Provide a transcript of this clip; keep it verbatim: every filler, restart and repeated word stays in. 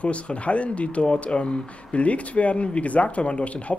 Größeren Hallen, die dort ähm, belegt werden. Wie gesagt, wenn man durch den Haupt